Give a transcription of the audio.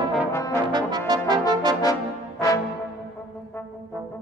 (no speech)